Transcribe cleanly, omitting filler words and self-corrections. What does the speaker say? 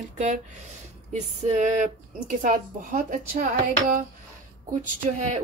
कर इस के साथ बहुत अच्छा आएगा। कुछ जो है।